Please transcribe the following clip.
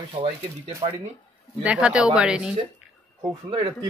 সবাইকে দিতে পারিনি, দেখাতেও পারিনি। খুব সুন্দর এটা।